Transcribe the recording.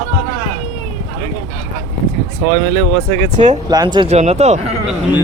সবাই মিলে বসে গেছে লাঞ্চের জন্য তো।